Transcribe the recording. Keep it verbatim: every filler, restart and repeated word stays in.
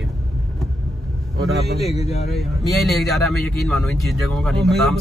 और आप लेके जा रहे हैं यार। मियाँ ही लेके जा रहा है हमें, यकीन मानो इन चीज जगहों का नहीं पता। हम।